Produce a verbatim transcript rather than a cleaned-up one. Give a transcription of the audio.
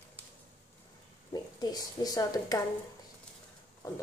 Make this. These are the gun on the